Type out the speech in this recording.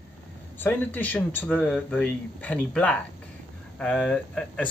So in addition to the Penny Black, a